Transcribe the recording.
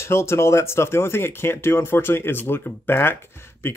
Tilt and all that stuff. The only thing it can't do, unfortunately, is look back.